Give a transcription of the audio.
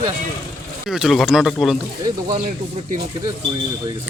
কি হয়েছিল ঘটনাটা একটু বলুন তো। এই দোকানের উপরে টিন কেটে চুরি হয়ে গেছে।